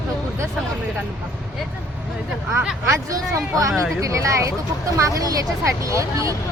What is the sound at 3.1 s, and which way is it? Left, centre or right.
A woman's voice, right.